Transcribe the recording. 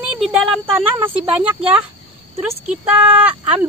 Ini di dalam tanah masih banyak ya. Terus kita ambil.